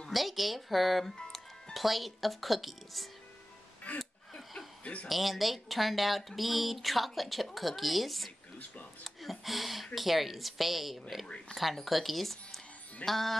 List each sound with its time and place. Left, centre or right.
0.1 s speech: centre
3.9 s speech: left
5.0 s speech: centre
9.0 s a sound: centre
9.9 s speech: centre
11.2 s speech: centre
11.5 s speech: centre